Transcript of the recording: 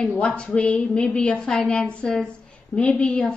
In what way? Maybe your finances, maybe your